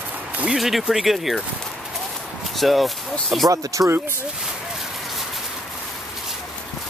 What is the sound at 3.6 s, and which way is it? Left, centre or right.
Speech, right.